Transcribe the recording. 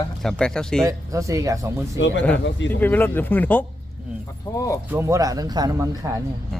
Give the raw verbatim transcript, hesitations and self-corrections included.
สามแปดเก้าสี่ เซาซีกับสองหมื่นสี่ เออไปสามเก้าสี่ ที่เป็นรถหมื่นหก ขอโทษ รวมหมดอ่ะทั้งค่าน้ำมันค่าเนี่ย